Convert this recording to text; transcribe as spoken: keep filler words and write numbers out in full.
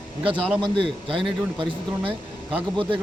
ఇంకా చాలామంది జాయిన్ అయ్యేటువంటి పరిస్థితులు ఉన్నాయి. కాకపోతే.